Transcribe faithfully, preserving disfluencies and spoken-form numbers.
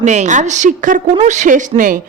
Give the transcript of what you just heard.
নেই, আর শিক্ষার কোনো শেষ নেই।